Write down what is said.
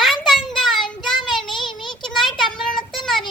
தந்த அஞ்சாமேனி நீக்கினாய் தமிழத்து.